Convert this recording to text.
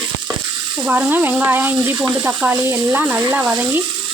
இப்போ பாருங்கள், வெங்காயம், இஞ்சி பூண்டு, தக்காளி எல்லாம் நல்லா வதங்கி.